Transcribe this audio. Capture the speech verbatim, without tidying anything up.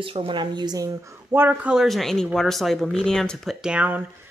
For when I'm using watercolors or any water-soluble medium to put down.